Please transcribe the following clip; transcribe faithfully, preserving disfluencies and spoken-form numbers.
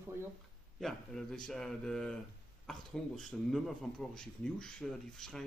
Voor Job? Ja, dat is uh, de achthonderdste nummer van Progressief Nieuws. Uh, die verschijnt.